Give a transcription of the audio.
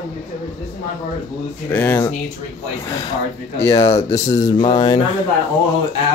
And needs replacement parts because yeah, this is mine. Remember that OOF.